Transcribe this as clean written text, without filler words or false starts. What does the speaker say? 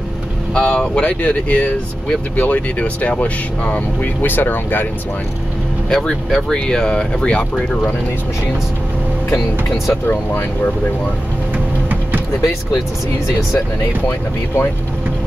What I did is we have the ability to establish, we set our own guidance line. Every operator running these machines can set their own line wherever they want. Basically, it's as easy as setting an A point and a B point.